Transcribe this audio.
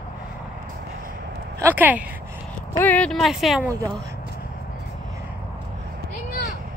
Okay, where did my family go?